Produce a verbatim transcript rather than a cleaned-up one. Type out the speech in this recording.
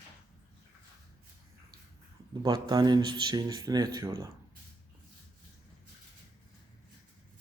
Battaniyenin üstü, şeyin üstüne yatıyor orada.